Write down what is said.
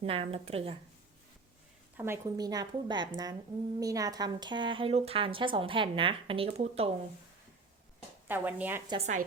น้ำและเกลือ ทำไมคุณมีนาพูดแบบนั้น มีนาทำแค่ให้ลูกทานแค่2แผ่นนะ อันนี้ก็พูดตรง แต่วันนี้จะใส่